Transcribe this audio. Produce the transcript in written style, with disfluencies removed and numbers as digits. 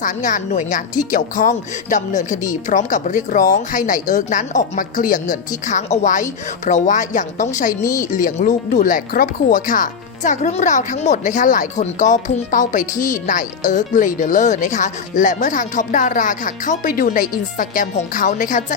สานงานหน่วยงานที่เกี่ยวข้องดำเนินคดีพร้อมกับเรียกร้องให้นายเอิร์กนั้นออกมาเคลียร์เงินที่ค้างเอาไว้ เพราะว่ายังต้องใช้หนี้เลี้ยงลูกดูแลครอบครัวค่ะ จากเรื่องราวทั้งหมดนะคะหลายคนก็พุ่งเป้าไปที่นายเอิร์กเลเดเลอร์นะคะและเมื่อทางท็อปดาราค่ะเข้าไปดูในอินสตาแกรมของเขานะคะจะ